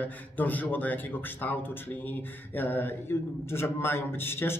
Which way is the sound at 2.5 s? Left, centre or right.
Left.